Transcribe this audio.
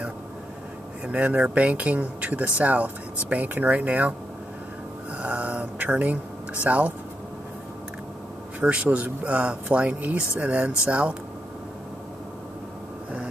And then they're banking to the south. It's banking right now, turning south. First was flying east and then south.